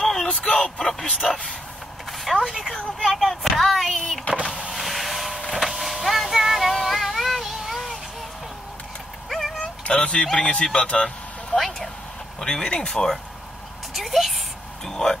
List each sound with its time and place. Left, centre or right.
0.0 s a sound: centre
0.3 s a sound: left
0.6 s a man's voice: centre
1.2 s speech: centre
2.4 s a woman's voice: centre
3.0 s speech: centre
4.3 s power windows: left
4.7 s vehicle: centre
6.7 s child singing: centre
9.8 s speech: left
11.5 s speech: centre
13.9 s speech: centre
14.9 s speech: centre